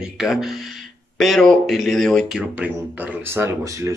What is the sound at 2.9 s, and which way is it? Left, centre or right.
Speech, right.